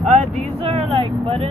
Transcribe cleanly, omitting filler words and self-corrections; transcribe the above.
These are like buttons.